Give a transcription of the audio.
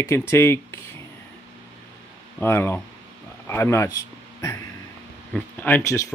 It can take, I don't know, I'm not, I'm just